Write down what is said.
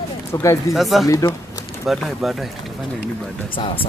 So guys, this is Samidoh. Baadaye tutafanya nini baadaye? Sawa sawa.